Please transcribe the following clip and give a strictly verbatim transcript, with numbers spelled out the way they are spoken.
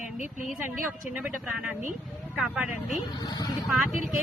Please అండి, ఒక చిన్న బిడ్డ ప్రాణాన్ని కాపాడండి. ఇది పార్టీలకి.